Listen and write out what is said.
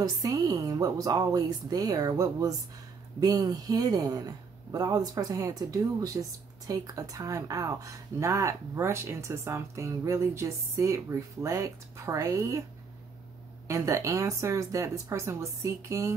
Have seen what was always there, what was being hidden. But all this person had to do was just take a time out, not rush into something, really just sit, reflect, pray. And the answers that this person was seeking.